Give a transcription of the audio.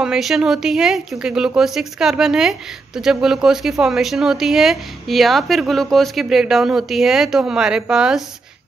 Formation होती है, क्योंकि ग्लूकोज 6 कार्बन है, तो जब ग्लूकोज की फॉर्मेशन होती है या फिर ग्लूकोज की ब्रेकडाउन होती है तो हमारे पास।